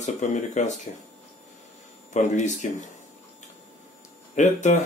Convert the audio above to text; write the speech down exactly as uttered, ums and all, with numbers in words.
По-американски, по-английски. Это.